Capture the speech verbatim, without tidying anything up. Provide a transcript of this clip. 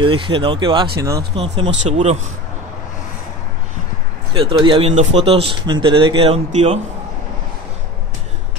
Yo dije: "No, que va, si no nos conocemos seguro". Y otro día viendo fotos me enteré de que era un tío.